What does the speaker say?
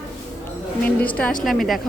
Main ডিশটা আসলে আমি দেখাবো।